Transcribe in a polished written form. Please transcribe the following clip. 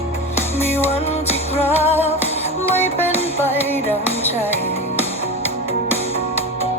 มีวันที่กราฟไม่เป็นไปดังใจ